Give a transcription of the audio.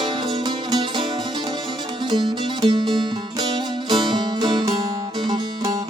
(no speech)